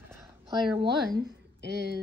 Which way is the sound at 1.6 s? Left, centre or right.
Right.